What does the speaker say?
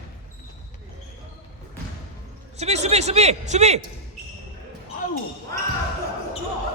수비, 수비, 수비, 수비.